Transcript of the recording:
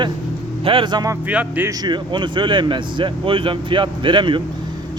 Her zaman fiyat değişiyor. Onu söyleyeyim ben size. O yüzden fiyat veremiyorum.